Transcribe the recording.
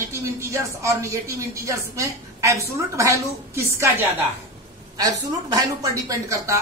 Positive integers और negative integers में absolute value किसका ज्यादा है, एब्सोल्यूट वैल्यू पर डिपेंड करता।